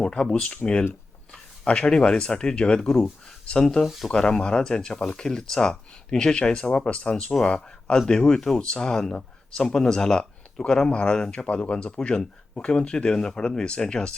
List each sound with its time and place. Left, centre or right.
0.0 s speech: left
3.8 s speech: centre
4.1 s speech: left
11.3 s speech: left